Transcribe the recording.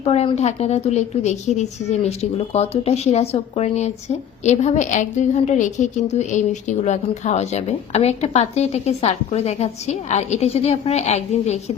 পরে আমি ঢাকনাটা তুলে একটু দেখিয়ে দিচ্ছি যে মিষ্টিগুলো কতটা শিরা সোপ করে নিয়েছে। এভাবে 1-2 ঘন্টা রেখে কিন্তু এই মিষ্টিগুলো এখন খাওয়া যাবে। আমি একটা পাত্রে এটাকে সার্ভ করে দেখাচ্ছি। আর এটা যদি আপনারা একদিন রেখে